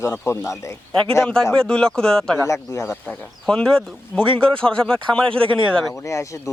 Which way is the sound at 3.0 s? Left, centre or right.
Centre.